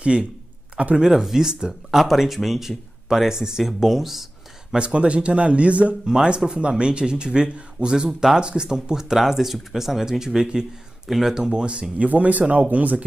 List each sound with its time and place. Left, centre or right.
0.0 s speech: right
0.9 s speech: centre
1.7 s speech: centre
4.7 s speech: right
8.1 s speech: centre
8.4 s speech: right
11.1 s speech: centre
11.3 s speech: centre
12.0 s speech: right